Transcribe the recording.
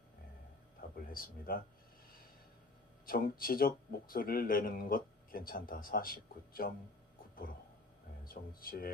답을 했습니다. 정치적 목소리를 내는 것 괜찮다. 49.9%. 정치에